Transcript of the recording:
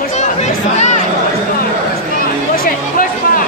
Push it, push back.